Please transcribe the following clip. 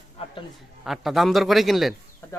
আটটা নিছি। আটটা দাম দর করে কিনলেন?